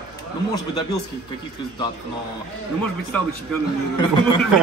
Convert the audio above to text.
Ну, может быть, добился каких-то результатов, но... Ну, может быть, стал бы чемпионом мира.